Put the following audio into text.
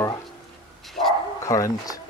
Current.